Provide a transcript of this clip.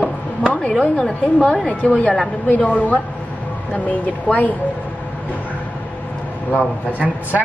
Món này đối với Ngân là thấy mới này, chưa bao giờ làm trong video luôn á. Là mì vịt quay. Lâu phải sáng.